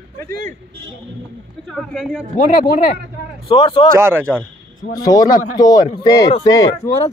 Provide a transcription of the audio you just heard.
बोल रहे, बोल रहे। 4 रन, 4। 100 ना, 4, ते, ते।